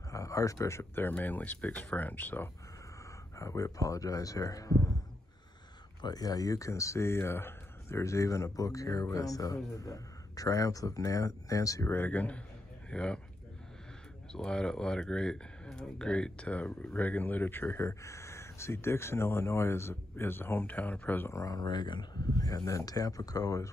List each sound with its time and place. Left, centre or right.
0.1 s speech: left
3.3 s speech: left
5.9 s speech: left
11.9 s speech: left
14.3 s speech: centre
21.3 s speech: left
21.5 s speech: left
22.4 s speech: left